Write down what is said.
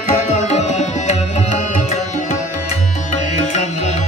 (no speech)